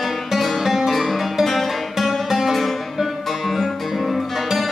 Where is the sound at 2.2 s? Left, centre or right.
Centre.